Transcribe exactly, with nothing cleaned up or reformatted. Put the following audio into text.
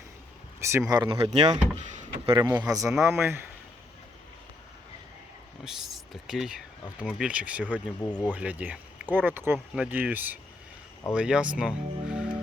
Всім гарного дня. Перемога за нами. Ось такий автомобільчик сьогодні був в огляді. Коротко, надіюсь, але ясно.